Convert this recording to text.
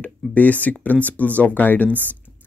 basic principles of guidance.